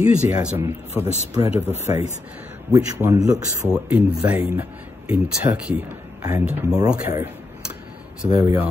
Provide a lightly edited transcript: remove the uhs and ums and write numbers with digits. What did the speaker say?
Enthusiasm for the spread of the faith, which one looks for in vain in Turkey and Morocco. So there we are.